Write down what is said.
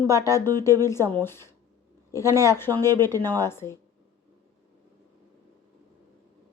বাটা 2 table চামচ, এখানে একসঙ্গে বেটে নেওয়া আছে।